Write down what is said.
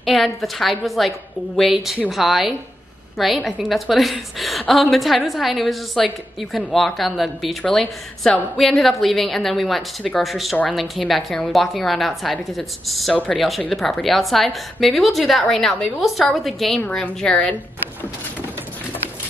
And the tide was like way too high, right? I think that's what it is. The tide was high and it was just like you couldn't walk on the beach really. So we ended up leaving, and then we went to the grocery store and then came back here, and we were walking around outside because it's so pretty. I'll show you the property outside. Maybe we'll do that right now. Maybe we'll start with the game room, Jared.